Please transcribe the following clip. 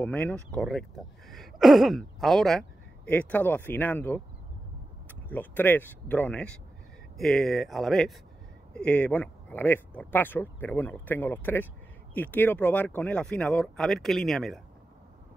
Menos correcta. Ahora he estado afinando los tres drones a la vez, bueno, a la vez por pasos, pero bueno, los tengo los tres, y quiero probar con el afinador a ver qué línea me da.